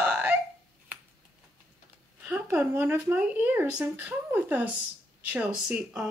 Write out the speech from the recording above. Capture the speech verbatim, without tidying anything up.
Hop on one of my ears and come with us, Chelsea.